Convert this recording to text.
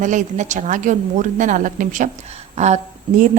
ಇದನ್ನು ಚೆನ್ನಾಗಿ ಒಂದು 3ರಿಂದ 4 ನಿಮಿಷ ನೀರನ್ನ.